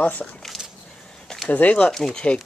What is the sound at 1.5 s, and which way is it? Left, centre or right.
Speech, left.